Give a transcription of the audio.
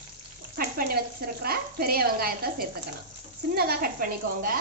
Cut பண்ணி வச்சிருக்கிற பெரிய வெங்காயத்தை சேர்த்துக்கணும். சின்னதாக கட் பண்ணிக்கோங்க.